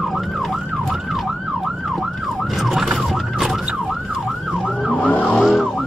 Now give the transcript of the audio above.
(no speech)